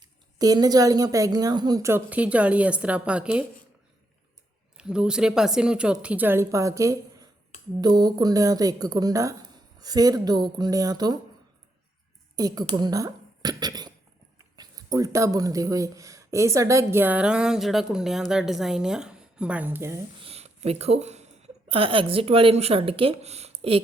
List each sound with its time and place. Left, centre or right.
0.0 s speech: centre
4.8 s a woman's voice: centre
12.4 s speech: centre
20.2 s a woman's voice: right